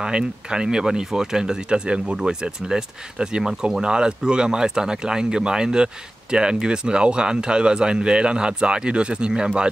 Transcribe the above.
Kann ich mir aber nicht vorstellen, dass sich das irgendwo durchsetzen lässt, dass jemand kommunal als Bürgermeister einer kleinen Gemeinde, der einen gewissen Raucheranteil bei seinen Wählern hat, sagt, ihr dürft jetzt nicht mehr im Wald.